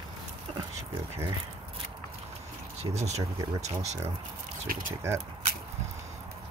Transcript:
Should be okay. See, this one's starting to get roots also, so we can take that.